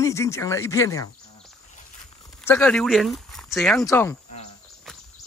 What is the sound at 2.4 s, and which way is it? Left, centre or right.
Speech, centre.